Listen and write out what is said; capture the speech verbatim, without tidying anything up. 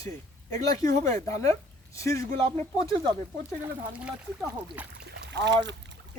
এগুলা কি হবে, ধানের শীষগুলো আপনি পচে যাবে, পচে গেলে ধানগুলা চিটা হবে। আর।